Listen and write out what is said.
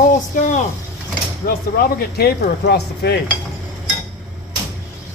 Whole stone, or else the rod will get taper across the face.